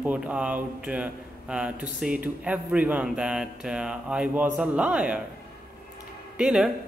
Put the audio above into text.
Put out to say to everyone that I was a liar. Taylor.